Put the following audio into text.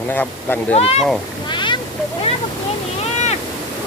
นะครับดั้งเดิมเข้า วางเดี๋ยวนะเมื่อกี้เนี่ย